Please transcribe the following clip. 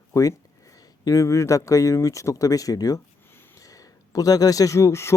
Coin. 21 dakika 23.5 veriyor. Burada arkadaşlar şu.